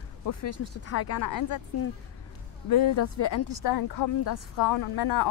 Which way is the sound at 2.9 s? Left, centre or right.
Left.